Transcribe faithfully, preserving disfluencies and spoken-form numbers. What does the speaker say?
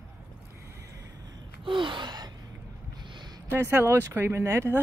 Don't sell ice cream in there, do they?